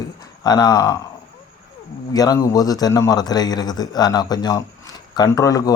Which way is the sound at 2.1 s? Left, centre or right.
Centre.